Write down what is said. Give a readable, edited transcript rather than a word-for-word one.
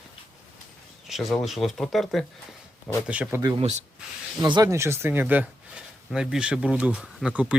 Ще залишилось протерти. Давайте ще подивимось на задній частині, де найбільше бруду накопичилось.